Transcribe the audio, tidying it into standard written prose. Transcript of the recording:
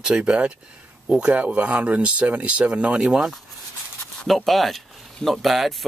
Too bad. Walk out with 177.91. Not bad. Not bad.